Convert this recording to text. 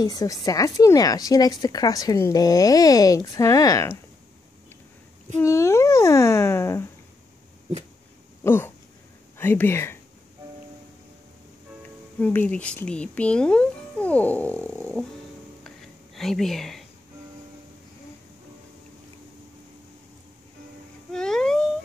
She's so sassy now. She likes to cross her legs, huh? Yeah. Oh, hi, Bear. Baby sleeping. Oh. Hi, Bear. Hi.